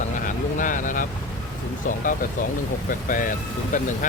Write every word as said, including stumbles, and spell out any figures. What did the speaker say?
สั่งอาหารล่วงหน้านะครับ ศูนย์ สอง เก้า แปด สอง หนึ่ง หก แปด แปด ศูนย์ แปด หนึ่ง ห้า